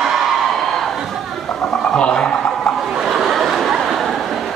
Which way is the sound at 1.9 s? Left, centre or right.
Left.